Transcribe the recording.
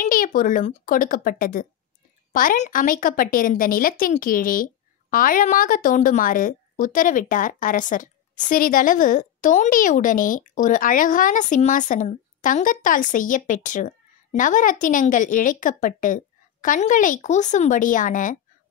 வேண்டிய பொருளும் கொடுக்கப்பட்டது. பரண் அமைக்கப்பட்டிருந்த நிலத்தின் கீழே ஆழமாக தோண்டுமாறு உத்தரவிட்டார் அரசர். சிறிதளவு தோண்டிய உடனே ஒரு அழகான சிம்மாசனம் தங்கத்தால் செய்யப்பெற்று நவரத்தினங்கள் இழைக்கப்பட்டு கண்களை கூசும்படியான